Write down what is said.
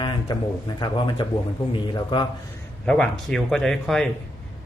างจมูกนะครับ เพราะมันจะบวมมันพรุ่งนี้แล้วก็ ระหว่างคิ้วก็จะค่อยๆ